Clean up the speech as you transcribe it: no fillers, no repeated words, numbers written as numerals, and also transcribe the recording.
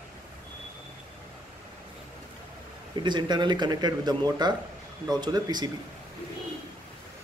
It is internally connected with the motor and also the PCB.